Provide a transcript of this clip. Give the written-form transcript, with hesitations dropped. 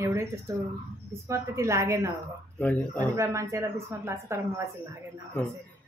एउटै त्यस्तो बिस्मत त्यति लागेन। अब कतिपय मान्छेलाई बिस्मत लाग्छ, तर मलाई चाहिँ लागेन। त्यसरी।